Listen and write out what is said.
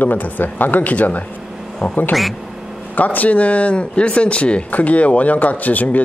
정도면 됐어요. 안 끊기잖아요. 끊겼네. 깍지는 1cm 크기의 원형 깍지 준비해.